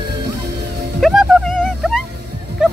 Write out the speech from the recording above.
Come on, puppy. Come on.